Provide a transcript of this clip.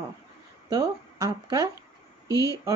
तो आपका ई और।